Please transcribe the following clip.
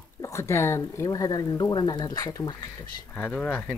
القدام. ايوا هذا راني ندور أنا على هذا الخيط وما لقيتوش. هادو راه فين.